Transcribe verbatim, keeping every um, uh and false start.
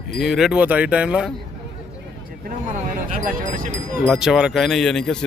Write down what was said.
ఈ రేటు పోతా ఈ టైంలో? లక్ష వరకు అయినా ఇవన్నీ.